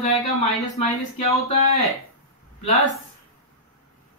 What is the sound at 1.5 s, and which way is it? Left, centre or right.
Speech, centre.